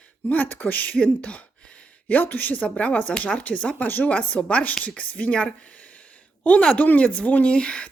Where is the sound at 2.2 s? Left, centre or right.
Left.